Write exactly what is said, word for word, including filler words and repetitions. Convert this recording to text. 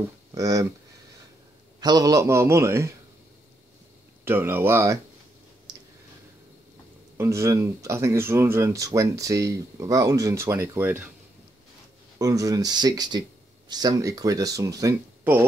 Um, hell of a lot more money. Don't know why. hundred, I think this was hundred and twenty, about hundred and twenty quid, hundred and sixty, seventy quid or something. But